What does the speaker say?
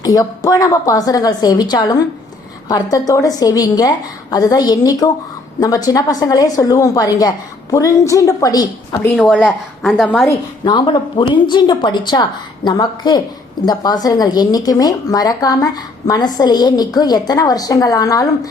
எப்போ நம்ம பாசுரங்கள் சேவிச்சாலும் அர்த்தத்தோடு சேவிங்க. அதுதான் என்றைக்கும் நம்ம சின்ன பசங்களே சொல்லுவோம் பாருங்க, புரிஞ்சுண்டு படி அப்படின்னு ஓல. அந்த மாதிரி நாமளும் புரிஞ்சுண்டு படித்தா நமக்கு இந்த பாசுரங்கள் என்றைக்குமே மறக்காமல் மனசுலையே நிற்கும். எத்தனை வருஷங்கள் ஆனாலும்.